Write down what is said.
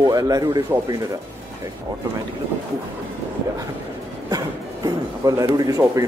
എല്ലാവരും കൂടി ഷോപ്പിങ്ങിന് വരാം. ഓട്ടോമാറ്റിക്കലി. അപ്പോൾ എല്ലാവരും കൂടി ഷോപ്പിങ്ങിന്.